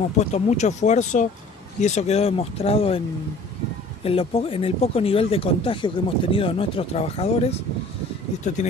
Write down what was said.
Hemos puesto mucho esfuerzo y eso quedó demostrado en el poco nivel de contagio que hemos tenido de nuestros trabajadores. Esto tiene